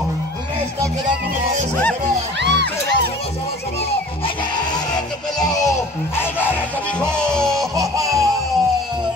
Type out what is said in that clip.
Le está quedando, me parece, se va, se va, se va, se va, se va. ¡Agárrate, pelao! ¡Agárrate, mijo!